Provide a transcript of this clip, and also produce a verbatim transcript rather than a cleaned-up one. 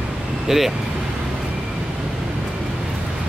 Jadi.